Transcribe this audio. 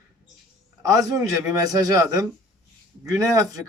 Az önce bir mesaj aldım. Güney Afrika.